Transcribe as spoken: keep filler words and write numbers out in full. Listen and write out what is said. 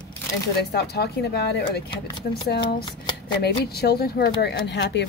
And so they stopped talking about it, or they kept it to themselves. There may be children who are very unhappy.